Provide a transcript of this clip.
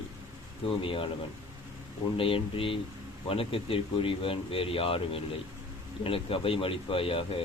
தூய்மையானவன். உன்னையன்றி வணக்கத்திற்குரியவன் வேறு யாரும் இல்லை. எனக்கு அபயம் அளிப்பாயாக.